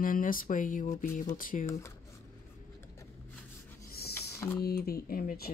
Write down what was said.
And then this way you will be able to see the images.